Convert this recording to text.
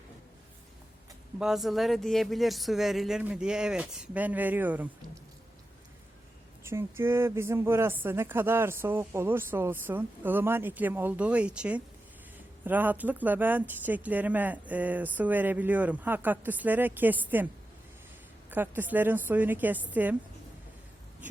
Bazıları diyebilir su verilir mi diye. Evet, ben veriyorum. Çünkü bizim burası ne kadar soğuk olursa olsun ılıman iklim olduğu için rahatlıkla ben çiçeklerime su verebiliyorum. Ha, kaktüslere kestim. Kaktüslerin suyunu kestim.